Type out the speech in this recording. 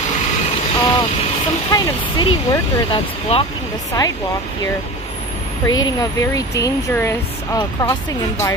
Some kind of city worker that's blocking the sidewalk here, creating a very dangerous crossing environment.